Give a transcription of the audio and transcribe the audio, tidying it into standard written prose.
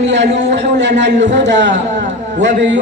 يلوح لنا الهدى.